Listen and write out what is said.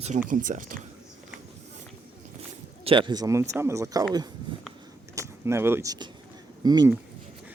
Спонсором концерту. Черги за млинцями, за кавою. Такі невеличкі. Міні.